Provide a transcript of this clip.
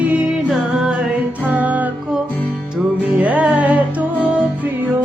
মদিনায় থাকো তুমি এত প্রিয়।